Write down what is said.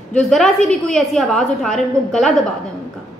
जो ज़रा सी भी कोई ऐसी आवाज़ उठा रहे हैं उनको गला दबा दें उनका।